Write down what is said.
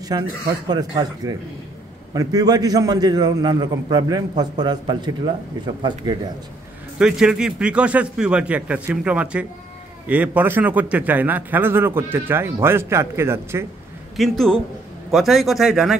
Phosphorus first grade, মানে puberty সম্বন্ধে নানা রকম problem, phosphorus, pulsatilla এসব ফার্স্ট গ্রেডে আছে। তো এই ছেলেটির প্রিকশাস পিউবার্টি একটা সিমটম আছে। এ পড়াশোনা করতে চায় না, খেলাধুলো করতে চায়, ভয়েসটা আটকে যাচ্ছে, কিন্তু কথায় কথায় জানা।